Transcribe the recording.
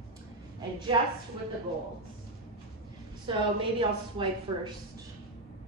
And just with the golds. So maybe I'll swipe first.